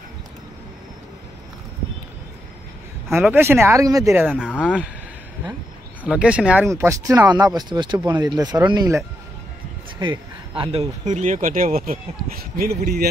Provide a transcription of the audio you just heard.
அந்த லொக்கேஷன் யாருக்குமே தெரியாதாண்ணா? லொக்கேஷன் யாருக்குமே. ஃபஸ்ட்டு நான் வந்தால் ஃபஸ்ட்டு போனது இந்த சரௌண்டிங்கில். சரி, அந்த ஊர்லேயே கொட்டையை போடுறோம், மீன் பிடிக்குது.